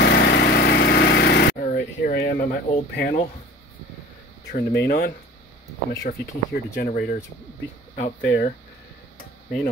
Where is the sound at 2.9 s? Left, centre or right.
Left.